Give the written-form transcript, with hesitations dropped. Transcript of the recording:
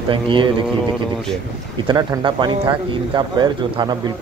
हैं कि ये देखिए देखिए देखिए, इतना ठंडा पानी था कि इनका पैर जो था ना बिल्कुल।